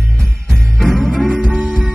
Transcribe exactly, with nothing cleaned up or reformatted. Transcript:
(no speech)